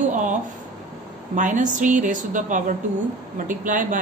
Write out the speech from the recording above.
Of minus 3 raised to the power 2 multiply by.